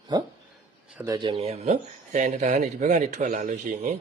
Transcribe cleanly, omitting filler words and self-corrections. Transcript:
နော်ဆက်သွယ်ချက်မြင်ရမယ်နော်အဲ inductor ကနေဒီဘက်ကနေထွက်လာလို့ရှိရင်။